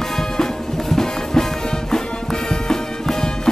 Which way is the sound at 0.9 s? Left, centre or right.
Centre.